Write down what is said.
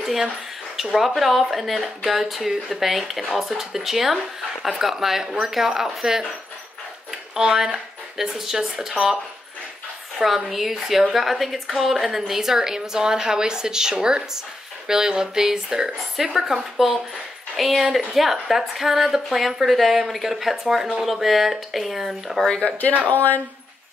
To him, drop it off, and then go to the bank and also to the gym. I've got my workout outfit on. This is just a top from Muse Yoga, I think it's called. And then these are Amazon high-waisted shorts. Really love these. They're super comfortable. And yeah, that's kind of the plan for today. I'm gonna go to PetSmart in a little bit, and I've already got dinner on.